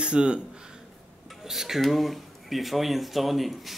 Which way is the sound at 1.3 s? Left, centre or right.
Centre.